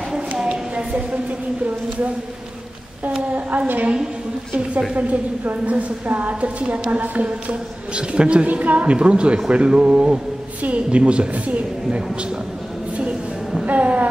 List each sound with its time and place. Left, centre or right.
0.4 s a sound: right
3.3 s a woman's voice: right
4.9 s speech: right
6.4 s speech: right
8.5 s speech: right
13.7 s speech: right